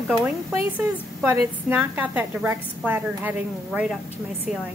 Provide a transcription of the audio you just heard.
Going places, but it's not got that direct splatter heading right up to my ceiling.